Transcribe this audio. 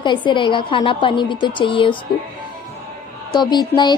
कैसे रहेगा, खाना पानी भी तो चाहिए उसको। तो अभी इतना ये।